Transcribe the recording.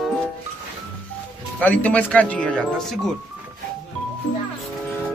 Ali tem uma escadinha já, tá seguro.